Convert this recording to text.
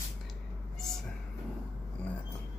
Nah.